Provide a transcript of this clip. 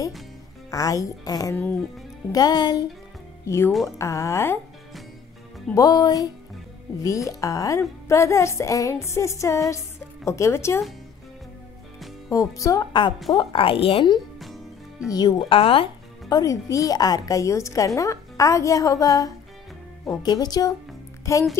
I am girl, you are boy, we are brothers and sisters. Okay बच्चों, hope so आपको I am, you are और we are का use करना आ गया होगा। Okay बच्चों, thank you.